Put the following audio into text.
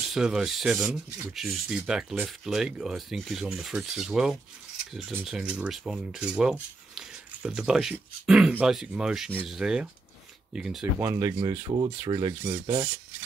Servo 7, which is the back left leg, I think is on the fritz as well, because it doesn't seem to be responding too well. But the basic motion is there. You can see one leg moves forward, three legs move back.